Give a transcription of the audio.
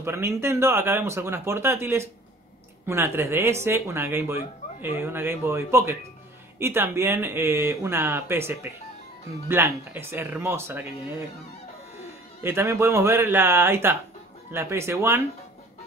Super Nintendo. Acá vemos algunas portátiles, una 3DS, una Game Boy Pocket y también una PSP blanca. Es hermosa la que viene. También podemos ver ahí está, la PS1.